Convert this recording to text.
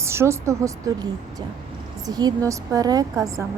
З VI століття. Згідно з переказами,